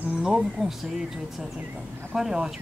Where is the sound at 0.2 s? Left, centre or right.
Centre.